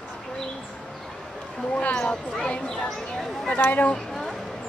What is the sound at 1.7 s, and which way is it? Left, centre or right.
Speech, left.